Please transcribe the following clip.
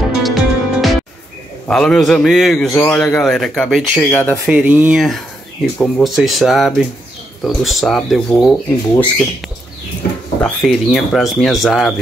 Fala, meus amigos, olha galera, acabei de chegar da feirinha e como vocês sabem, todo sábado eu vou em busca da feirinha para as minhas aves.